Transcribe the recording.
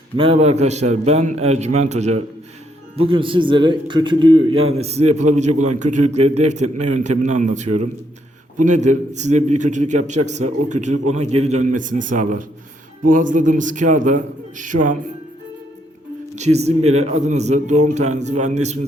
Merhaba arkadaşlar, ben Ercüment Hoca. Bugün sizlere kötülüğü, yani size yapılabilecek olan kötülükleri deftetme yöntemini anlatıyorum. Bu nedir? Size bir kötülük yapacaksa o kötülük ona geri dönmesini sağlar. Bu hazırladığımız kağıda şu an çizdiğim yere adınızı, doğum tarihinizi ve anne isminizi